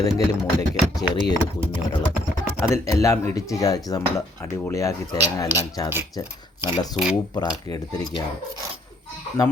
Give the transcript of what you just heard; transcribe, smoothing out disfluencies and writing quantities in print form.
ഏതെങ്കിലും മൂലയ്ക്ക് ചെറിയൊരു കുഞ്ഞുരൾ, അതിൽ എല്ലാം ഇടിച്ച് ചതച്ച് നമ്മൾ അടിപൊളിയാക്കി തേങ്ങ എല്ലാം ചതച്ച് നല്ല സൂപ്പറാക്കി എടുത്തിരിക്കുകയാണ്.